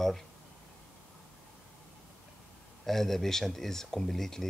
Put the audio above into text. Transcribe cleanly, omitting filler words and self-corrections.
And the patient is completely.